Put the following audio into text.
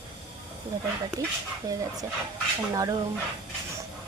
ঝাঁটার কাঠি হয়ে গেছে, আর নরম।